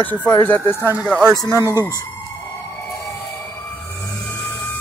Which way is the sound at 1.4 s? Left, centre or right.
Right.